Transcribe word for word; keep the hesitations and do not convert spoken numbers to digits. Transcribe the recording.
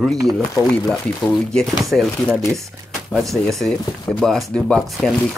Real for we black people, we get self in this. But say, you see, the box, the box can be.